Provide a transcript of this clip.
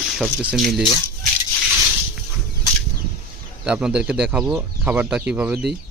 সব কিছু মিলিয়ে। তা আপনাদেরকে দেখাবো খাবারটা কিভাবে দিই।